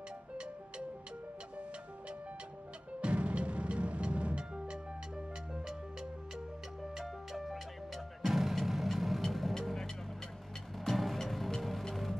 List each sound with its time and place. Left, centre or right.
3.0 s music: right
6.8 s music: centre
10.8 s music: centre